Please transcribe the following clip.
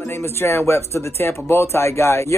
My name is Jan Webster, the Tampa Bowtie Guy.